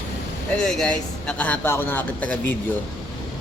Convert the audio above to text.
Anyway guys, nakahanap ako ng aking taga-video.